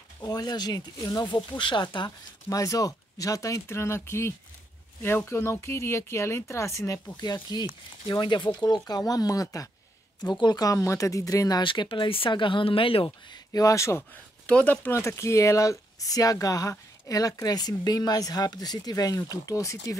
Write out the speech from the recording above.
Olha, gente, eu não vou puxar, tá? Mas, ó, já tá entrando aqui. É o que eu não queria que ela entrasse, né? Porque aqui eu ainda vou colocar uma manta. Vou colocar uma manta de drenagem que é para ela ir se agarrando melhor. Eu acho, ó, toda planta que ela se agarra, ela cresce bem mais rápido se tiver em um tutor, se tiver.